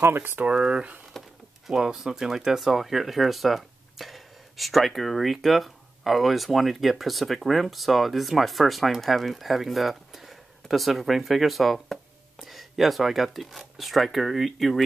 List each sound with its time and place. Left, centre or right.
0.1 s speech: right
0.5 s speech: centre
1.1 s a sound: centre
1.7 s speech: centre